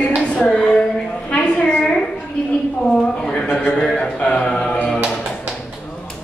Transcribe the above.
Evening, sir. Hi, sir. Good evening po. Magandang gabi at